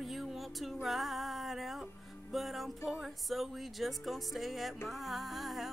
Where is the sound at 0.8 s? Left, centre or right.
Centre.